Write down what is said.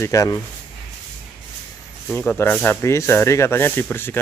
Ini kotoran sapi sehari katanya dibersihkan.